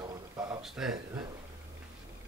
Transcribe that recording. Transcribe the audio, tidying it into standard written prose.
But upstairs, isn't it?